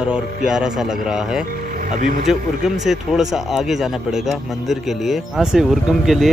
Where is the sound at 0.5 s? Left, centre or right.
Centre.